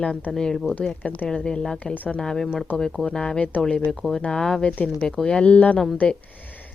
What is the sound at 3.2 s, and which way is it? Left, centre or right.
Speech, left.